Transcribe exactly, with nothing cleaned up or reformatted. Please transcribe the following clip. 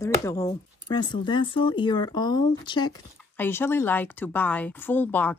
Doll. Razzle Dazzle, you're all checked. I usually like to buy full box.